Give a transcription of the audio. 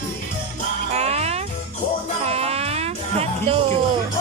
Hotdog.